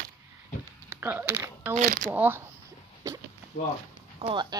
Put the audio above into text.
Got a ball. What? Got.